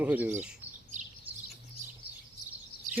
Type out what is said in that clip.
Ediyoruz.